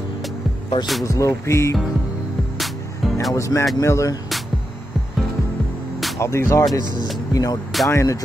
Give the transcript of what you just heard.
First it was Lil Peep, now it's Mac Miller. All these artists is, you know, dying to